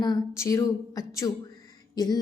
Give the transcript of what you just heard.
ಚಿರು, ಅಚ್ಚು. ಎಲ್ಲ.